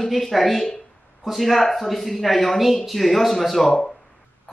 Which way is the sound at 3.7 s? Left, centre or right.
Centre.